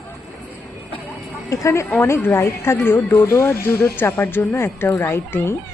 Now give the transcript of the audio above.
এখানে অনেক রাইড থাকলেও ডোডো আর জুডোর চাপার জন্য একটাও রাইড নেই।